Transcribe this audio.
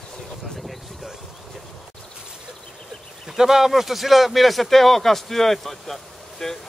Ja tämä on minusta sillä mielessä tehokas työ, että se.